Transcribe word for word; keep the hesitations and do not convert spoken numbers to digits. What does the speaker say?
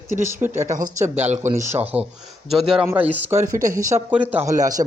তিরিশ ফিট, এটা হচ্ছে ব্যালকনি সহ। যদি আর আমরা স্কোয়ার ফিটে হিসাব করি তাহলে আসে।